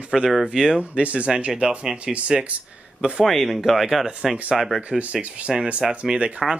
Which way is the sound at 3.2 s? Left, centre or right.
Centre.